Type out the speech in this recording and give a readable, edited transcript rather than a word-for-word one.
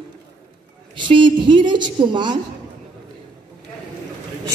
Shri Dheeraj Kumar.